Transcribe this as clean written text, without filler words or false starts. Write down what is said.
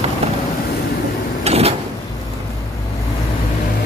(no speech)